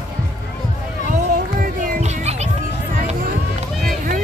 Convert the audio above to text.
Go over there now. See the sidewalk? All right, hurry.